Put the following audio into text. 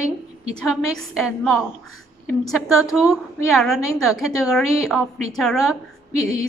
Determix, and more. In chapter 2, we are learning the category of literal, which is